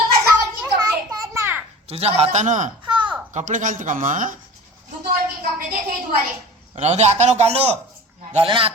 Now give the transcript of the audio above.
तुझ्या हातानं कपडे घालते का मा? धुतो आणखी कपडे दे ते धुवाले. राहू दे, आता नको घालू. झालं ना.